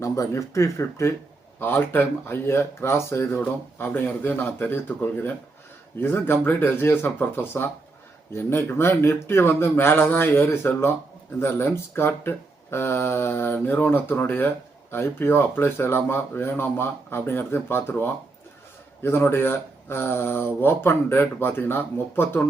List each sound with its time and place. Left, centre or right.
0.0 s speech: left
3.3 s speech: centre